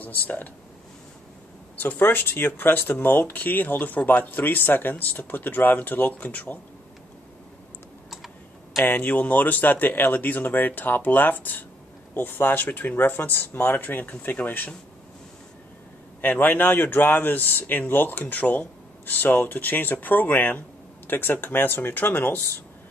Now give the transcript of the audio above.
Instead. So first, you press the mode key and hold it for about 3 seconds to put the drive into local control. And you will notice that the LEDs on the very top left will flash between reference, monitoring, and configuration. And right now your drive is in local control, so to change the program to accept commands from your terminals,